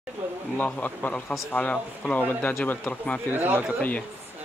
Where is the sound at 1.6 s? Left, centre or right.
Left.